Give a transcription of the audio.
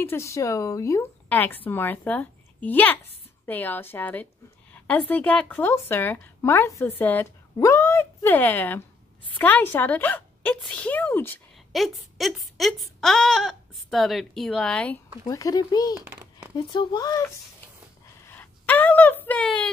To show you? Asked Martha. Yes, they all shouted. As they got closer, Martha said, "Right there." Sky shouted, "It's huge! It's, stuttered Eli. What could it be? It's a what? Elephant!